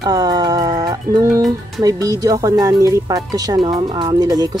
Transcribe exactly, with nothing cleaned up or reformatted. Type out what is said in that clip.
Uh, nung may video ako na nirepot ko siya, no, um, nilagay ko.